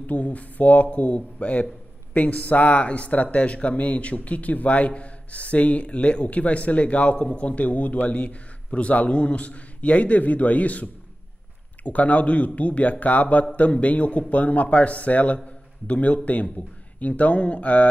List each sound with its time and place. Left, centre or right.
0.0 s a man's voice: left